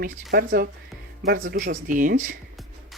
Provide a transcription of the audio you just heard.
Mieści bardzo, bardzo dużo zdjęć.